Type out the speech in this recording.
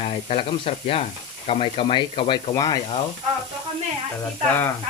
Ay, talaga masarap yan. Kamay-kamay, kaway-kaway, aw. Oh, to kami. Talaga. Tita.